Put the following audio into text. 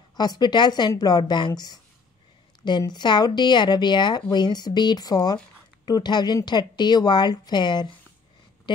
Hospitals and blood banks. Then Saudi Arabia wins bid for 2030 World Fair.